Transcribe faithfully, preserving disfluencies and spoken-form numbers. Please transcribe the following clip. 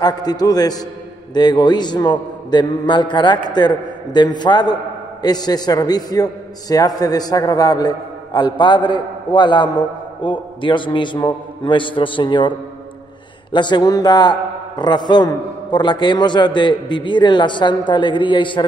Actitudes de egoísmo, de mal carácter, de enfado, ese servicio se hace desagradable al Padre o al Amo o Dios mismo, nuestro Señor. La segunda razón por la que hemos de vivir en la santa alegría y servir